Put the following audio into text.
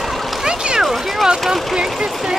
Thank you. You're welcome. Merry Christmas.